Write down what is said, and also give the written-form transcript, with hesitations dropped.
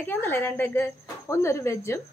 എന്തൊക്കെയാന്നല്ലേ രണ്ട് എഗ്ഗ്? ഒന്നൊരു വെജും.